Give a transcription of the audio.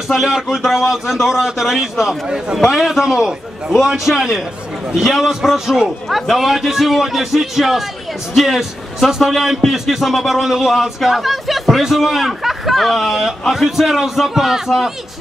Солярку и дрова в центр города террористам. Поэтому, луганчане, я вас прошу, давайте сегодня, сейчас, здесь составляем списки самообороны Луганска, призываем офицеров запаса.